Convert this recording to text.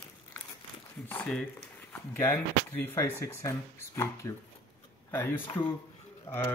It's a GAN 356M Speedcube. I used to